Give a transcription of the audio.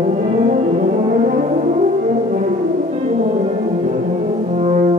(no speech)